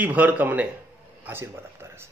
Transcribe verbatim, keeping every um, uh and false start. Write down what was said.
ભર તમને આશીર્વાદ આપતા રહેશે.